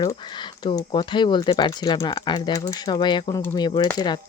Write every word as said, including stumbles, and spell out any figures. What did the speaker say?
তো কথাই বলতে পারছিলাম না। আর দেখো সবাই এখন ঘুমিয়ে পড়েছে রাত।